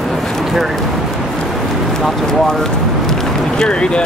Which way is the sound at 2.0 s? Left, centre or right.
Centre.